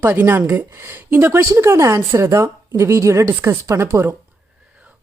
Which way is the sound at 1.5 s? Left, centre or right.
Right.